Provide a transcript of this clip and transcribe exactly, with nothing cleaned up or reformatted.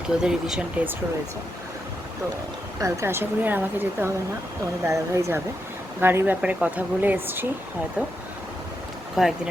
ওদের রিভিশন টেস্টও রয়েছে। তো কালকে আশা করি আর আমাকে যেতে হবে না, তোমাদের দাদাভাই যাবে। গাড়ির ব্যাপারে কথা বলে এসছি, হয়তো কয়েকদিনের।